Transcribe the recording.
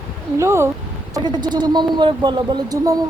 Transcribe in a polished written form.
লো, জুম্মা মুবারক বলো, বলো জুম্মা।